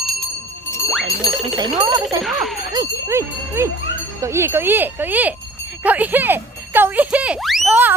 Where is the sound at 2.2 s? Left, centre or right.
Centre.